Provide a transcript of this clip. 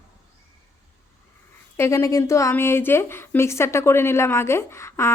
এখানে কিন্তু আমি এই যে মিক্সারটা করে নিলাম আগে।